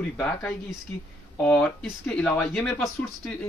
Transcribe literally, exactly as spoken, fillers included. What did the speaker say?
पूरी बैक आएगी इसकी। और इसके अलावा ये मेरे पास सूट।